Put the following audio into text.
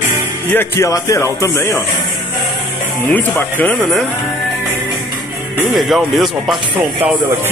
E aqui a lateral também, ó. Muito bacana, né? Bem legal mesmo, a parte frontal dela aqui.